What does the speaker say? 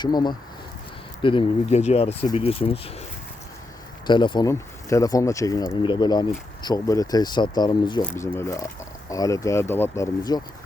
Ama dediğim gibi gece yarısı biliyorsunuz telefonla çekim yapıyorum. Bir de böyle hani çok böyle tesisatlarımız yok. Bizim öyle alet ve edevatlarımız yok.